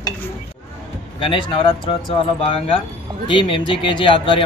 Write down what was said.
గణేష్ నవరాత్రోత్సవాల్లో భాగంగా టీమ్ ఎంజీకేజీ ఆధ్వర్యంలో.